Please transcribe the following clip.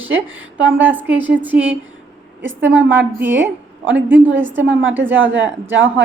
তো আমরা আজকে এসেছি ইজতেমার মাঠ দিয়ে। অনেক দিন ধরে ইজতেমার মাঠে যাওয়া হয়।